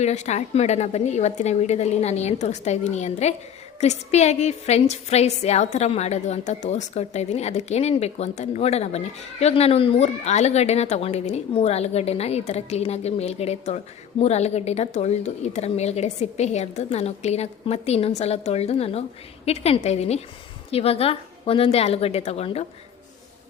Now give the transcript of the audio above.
Video start ಮಾಡೋಣ ಬನ್ನಿ. ಇವತ್ತಿನ ವಿಡಿಯೋದಲ್ಲಿ ನಾನು ಏನು ತೋರಿಸ್ತಾ ಇದ್ದೀನಿ ಅಂದರೆ, ಕ್ರಿಸ್ಪಿಯಾಗಿ ಫ್ರೆಂಚ್ ಫ್ರೈಸ್ ಯಾವ ಥರ ಮಾಡೋದು ಅಂತ ತೋರಿಸ್ಕೊಡ್ತಾ ಇದ್ದೀನಿ. ಅದಕ್ಕೆ ಏನೇನು ಬೇಕು ಅಂತ ನೋಡೋಣ ಬನ್ನಿ. ಇವಾಗ ನಾನು ಒಂದು ಮೂರು ಆಲೂಗಡ್ಡೆನ ತೊಗೊಂಡಿದ್ದೀನಿ. ಮೂರು ಆಲೂಗಡ್ಡೆನ ಈ ಥರ ಕ್ಲೀನಾಗಿ ಮೇಲ್ಗಡೆ ಮೂರು ಆಲೂಗಡ್ಡೆನ ತೊಳೆದು, ಈ ಥರ ಮೇಲ್ಗಡೆ ಸಿಪ್ಪೆ ಹೆರ್ದು, ನಾನು ಕ್ಲೀನಾಗಿ ಮತ್ತೆ ಇನ್ನೊಂದು ಸಲ ತೊಳೆದು ನಾನು ಇಟ್ಕೊಳ್ತಾ ಇದ್ದೀನಿ. ಇವಾಗ ಒಂದೊಂದೇ ಆಲೂಗಡ್ಡೆ ತೊಗೊಂಡು.